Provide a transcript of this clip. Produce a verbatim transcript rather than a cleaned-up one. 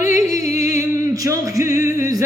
Yarim çok güzel.